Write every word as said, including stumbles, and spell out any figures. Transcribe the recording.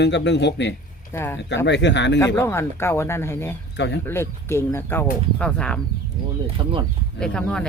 หนึ่งกับหนึ่งหกนี่ จ้า กันไว้คือหาหนึ่งนี่บ่ กับลงอันเก้าอันนั้นให้แน่ เก้าหยัง เลขเก่งนะเก้าเก้าสาม โอ้เลขคำนวณ เลขคำนวณ